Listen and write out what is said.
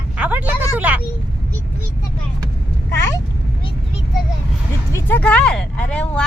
आवडलं का तुला? काय? ऋत्वीचं घर. अरे वा.